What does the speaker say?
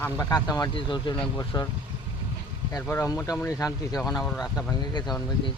আমরা কাঁচামাটি চলছি অনেক বছর, এরপরে মোটামুটি শান্তি, এখন আবার রাস্তা ভেঙে গেছে, এখন।